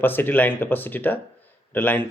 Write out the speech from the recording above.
Capacity, line ক্যাপাসিটিটা, এটা line.